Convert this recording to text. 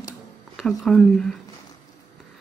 كنبقاو.